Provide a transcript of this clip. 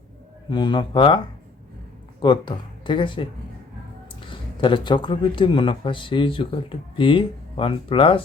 মুনাফা কত? ঠিক আছে, তাহলে চক্রবৃদ্ধি মুনাফা C is equal to P one plus।